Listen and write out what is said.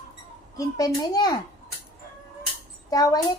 กินเป็นไหมเนี่ย จะเอาไว้ให้